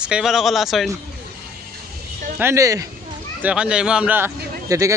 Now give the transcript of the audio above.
Subscriber অকল আছইন। নাই রে? তো এখন যাইমু আমরা যেদিকে।